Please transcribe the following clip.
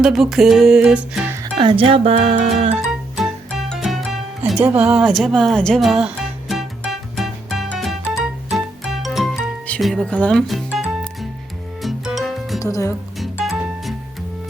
Da bu kız. Acaba. Acaba, acaba, acaba. Şuraya bakalım. Burada da yok.